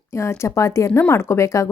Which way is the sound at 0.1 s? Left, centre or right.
Left.